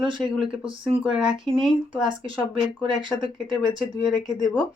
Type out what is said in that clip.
সেগুলোকে প্রসেসিং করে রাখিনি, তো আজকে সব বের করে একসাথে কেটে বেছে ধুয়ে রেখে দেবো।